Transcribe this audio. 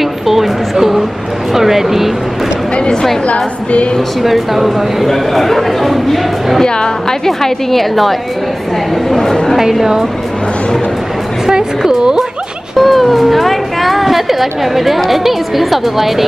Phone to school already. And it's my last day, she baru tahu about it. Yeah, I've been hiding it a lot. I know. It's my school. Oh my god. Cantik lah camera dia. I think it's because of the lighting.